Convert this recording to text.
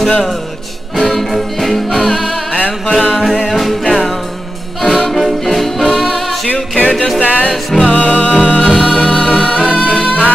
Touch. And when I am down, she'll care just as much.